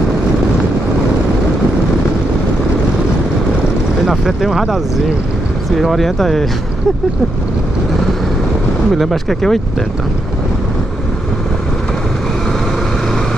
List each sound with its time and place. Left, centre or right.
4.0 s speech: centre
5.8 s speech: centre
8.9 s speech: centre